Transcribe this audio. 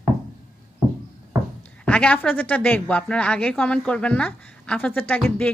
আগে আফরাজেরটা দেখবো, আপনারা আগেই কমেন্ট করবেন না, আফরাজেরটা আগে।